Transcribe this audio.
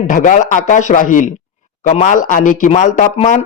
ढगाळ आकाश राहील. कमाल आणि किमाल तापमान.